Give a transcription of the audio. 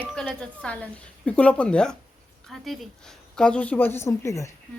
White कलरचं चालन. पिकूला पण द्या. खाते ती. काजूची भाजी संपली काय?